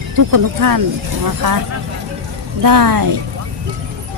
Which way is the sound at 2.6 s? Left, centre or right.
Right.